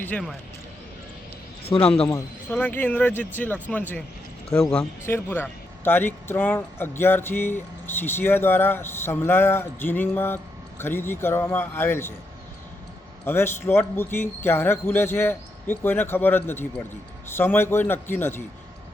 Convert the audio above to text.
છે મારે. શું નામ તમારું? સોલંકી ઇન્દ્રજીતસિંહ લક્ષ્મણસિંહ. કયું ગામ? શેરપુરા. તારીખ 3/11થી સીસીઆઈ દ્વારા સમલાયા જીનિંગમાં ખરીદી કરવામાં આવેલ છે. હવે સ્લોટ બુકિંગ ક્યારે ખુલે છે એ કોઈને ખબર જ નથી પડતી. સમય કોઈ નક્કી નથી.